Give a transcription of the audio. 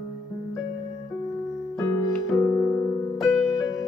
(no speech)